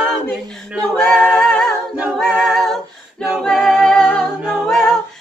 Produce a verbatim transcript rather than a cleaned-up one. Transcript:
Noel, Noel, Noel, Noel.